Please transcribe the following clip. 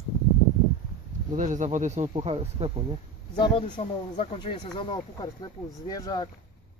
Dodaj, że zawody są puchar sklepu, nie? Zawody są o zakończenie sezonu, o puchar sklepu, zwierzak.